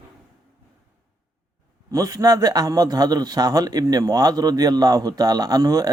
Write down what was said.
মুসনাদে আহমদ হযরত সাহল ইবনে মুআজ রাদিয়াল্লাহু তাআলা আনহু।